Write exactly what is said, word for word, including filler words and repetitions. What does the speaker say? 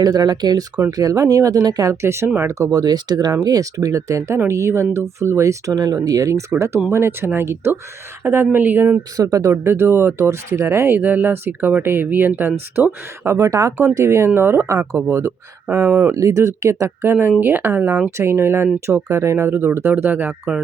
ಹೇಳಿದ್ರಲ್ಲ, ಕೇಳಿಸ್ಕೊಂಡ್ರಿ ಅಲ್ವಾ? ನೀವು ಅದನ್ನು ಕ್ಯಾಲ್ಕುಲೇಷನ್ ಮಾಡ್ಕೋಬೋದು, ಎಷ್ಟು ಗ್ರಾಮ್ಗೆ ಎಷ್ಟು ಬೀಳುತ್ತೆ ಅಂತ. ನೋಡಿ, ಈ ಒಂದು ಫುಲ್ ವೈಟ್ ಸ್ಟೋನಲ್ಲಿ ಒಂದು ಇಯರಿಂಗ್ಸ್ ಕೂಡ ತುಂಬಾ ಚೆನ್ನಾಗಿತ್ತು. ಅದಾದಮೇಲೆ ಈಗ ಒಂದು ಸ್ವಲ್ಪ ದೊಡ್ಡದು ತೋರಿಸ್ತಿದ್ದಾರೆ. ಇದೆಲ್ಲ ಸಿಕ್ಕಾಪಟ್ಟೆ ಹೆವಿ ಅಂತ ಅನಿಸ್ತು, ಬಟ್ ಹಾಕ್ಕೊತೀವಿ ಅನ್ನೋರು ಹಾಕೋಬೋದು. ಇದಕ್ಕೆ ತಕ್ಕನಂಗೆ ಆ ಲಾಂಗ್ ಚೈನು ಇಲ್ಲ ಚೋಕರ್ ಏನಾದರೂ ದೊಡ್ಡ ದೊಡ್ಡದಾಗಿ ಹಾಕ್ಕೊಂಡು.